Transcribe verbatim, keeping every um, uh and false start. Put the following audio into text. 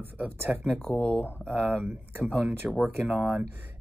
of technical um, components you're working on.